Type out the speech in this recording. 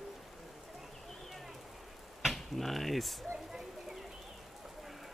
Nice.